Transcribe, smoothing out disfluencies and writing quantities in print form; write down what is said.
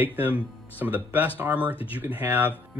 Make them some of the best armor that you can have.